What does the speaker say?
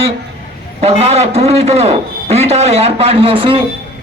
తద్వారా పూర్వీకులు పీఠాలు ఏర్పాటు చేసి.